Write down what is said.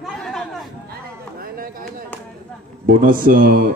Bonus.